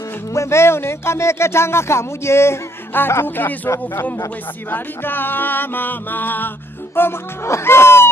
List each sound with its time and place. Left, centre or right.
0.3 s speech: left
4.6 s music: left
7.0 s speech: left